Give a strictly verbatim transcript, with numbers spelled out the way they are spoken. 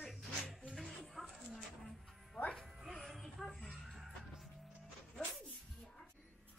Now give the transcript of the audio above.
We're gonna eat popcorn right now. What? Yeah, we're gonna eat popcorn. Really? Yeah.